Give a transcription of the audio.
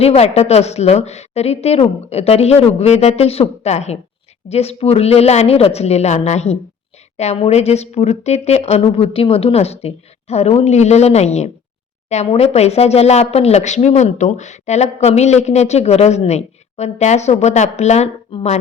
वाटत असलं तरी हे ऋग्वेदातील सूक्त आहे, जे स्फुरलेलं आणि रचलेलं नाही. त्यामुळे जे स्फुरते ते अनुभूतीमधून असते, ठरवून लिहिलेलं नाही आहे. त्यामुळे पैसा ज्याला आपण लक्ष्मी म्हणतो त्याला कमी लेखण्याची गरज नाही, पण त्यासोबत आपला.